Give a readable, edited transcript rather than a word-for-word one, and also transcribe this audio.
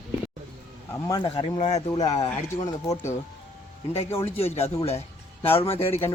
அம்மாண்ட கறிமிளகா தூளை அடிச்சு கொண்டு வந்து போட்டு இன்றைக்கே ஒளிச்சு வச்சுட்டா தூளை. நான் ஒரு மாதிரி தேடி கண்டு.